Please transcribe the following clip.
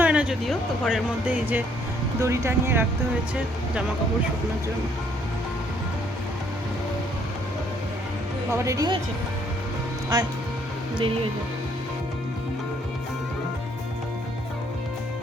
হয় না যদিও, তো ঘরের মধ্যে এই যে দড়ি টাঙিয়ে রাখতে হয়েছে জামা কাপড় শুকনোর জন্য। বাবা রেডি হয়েছে? আয়, দেরি হয়ে যাবে।